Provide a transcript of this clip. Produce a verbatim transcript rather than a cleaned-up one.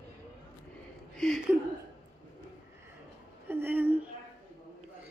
And then.